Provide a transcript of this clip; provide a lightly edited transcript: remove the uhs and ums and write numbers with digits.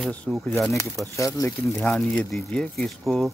सूख जाने के पश्चात, लेकिन ध्यान ये दीजिए कि इसको।